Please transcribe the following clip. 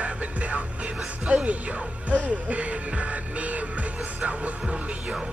Vibing out in the studio. Every now and then, make a song with Julio.